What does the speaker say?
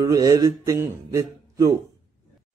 Everything with you.